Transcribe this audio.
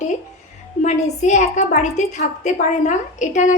মানে সে একা বাড়িতে থাকতে পারে না, এটা।